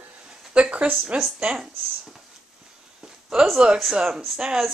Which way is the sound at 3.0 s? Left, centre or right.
Centre.